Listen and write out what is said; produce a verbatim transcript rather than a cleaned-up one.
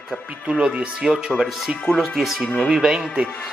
Capítulo dieciocho, versículos diecinueve y veinte.